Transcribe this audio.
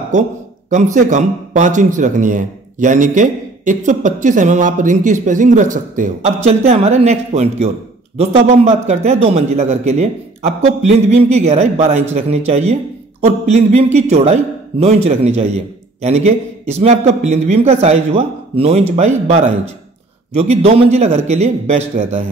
आपको कम से कम 5 इंच रखनी है, यानी कि 125 mm आप रिंग की स्पेसिंग रख सकते हो। अब चलते हैं हमारे नेक्स्ट पॉइंट की ओर। दोस्तों अब हम बात करते हैं दो मंजिला घर के लिए। आपको प्लिंथ बीम की गहराई 12 इंच रखनी चाहिए और प्लिंथ बीम की चौड़ाई 9 इंच रखनी चाहिए, यानी कि इसमें आपका प्लिंथ बीम का साइज हुआ 9 inch by 12 inch, जो कि दो मंजिला घर के लिए बेस्ट रहता है।